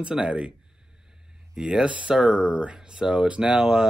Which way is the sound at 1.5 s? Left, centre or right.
Centre.